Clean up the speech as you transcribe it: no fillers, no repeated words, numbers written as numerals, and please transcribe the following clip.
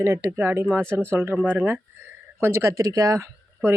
18க்கு ஆடி மாதம்னு சொல்கிறோம் பாருங்கள். கொஞ்சம் கத்திரிக்காய்.